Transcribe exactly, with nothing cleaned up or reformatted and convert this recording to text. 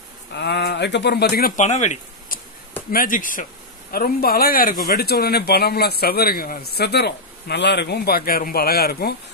அதுக்கப்புறம் பாத்தீங்கன்னா பணவெடி magic show ரொம்ப அழகா இருக்கும். வெடிச்ச உடனே பணம்லாம் செதறுங்க, செதறும், நல்லா இருக்கும் பார்க்க, ரொம்ப அழகா இருக்கும்.